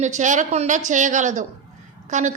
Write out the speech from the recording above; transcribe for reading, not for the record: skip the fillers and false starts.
చేరకుండా చేయగలదు. కనుక.